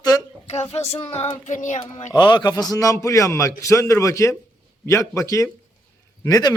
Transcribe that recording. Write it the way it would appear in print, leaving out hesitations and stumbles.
Kafasının ampulü yanmak. Aa, kafasından ampul yanmak. Söndür bakayım. Yak bakayım. Ne demek?